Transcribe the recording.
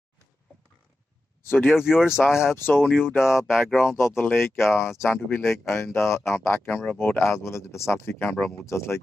So dear viewers, I have shown you the background of the lake, Chandubi Lake, in the back camera mode as well as the selfie camera mode, just like